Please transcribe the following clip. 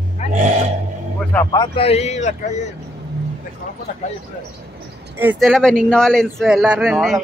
Pues Zapata ahí, la calle. Desconozco la calle, pero. Esta es la Benigno Valenzuela, René. No, la